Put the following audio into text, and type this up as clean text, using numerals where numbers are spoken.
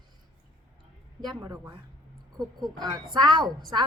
ยำเอาดอกหวา คลุกๆ ซาว